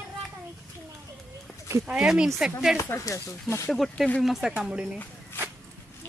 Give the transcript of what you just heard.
I am infected. ମତେ ଗୋଟେ ବି ମଶା କାମୁଡ଼ିନି।